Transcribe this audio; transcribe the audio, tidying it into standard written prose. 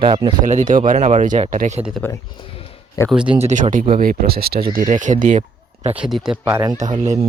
আপনি ফেলে দিতেও পারেন, আবার ওই জায়গাটা রেখে দিতে পারেন। 21 দিন যদি সঠিকভাবে এই প্রসেসটা যদি রেখে দিতে পারেন, তাহলে।